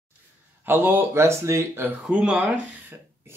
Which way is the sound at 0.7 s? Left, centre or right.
Right.